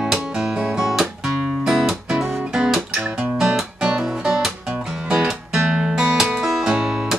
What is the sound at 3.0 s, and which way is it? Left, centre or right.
Music, right.